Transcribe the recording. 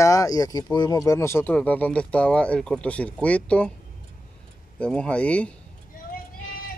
Y aquí pudimos ver nosotros, ¿verdad?, dónde estaba el cortocircuito. Vemos ahí.